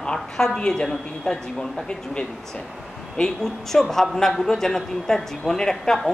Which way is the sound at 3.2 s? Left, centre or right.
Centre.